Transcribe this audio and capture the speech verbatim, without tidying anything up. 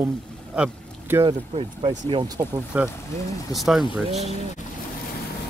A girder bridge basically on top of the, yeah. the stone bridge. Yeah, yeah.